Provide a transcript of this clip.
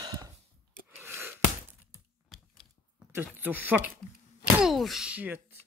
That's so fucking bullshit.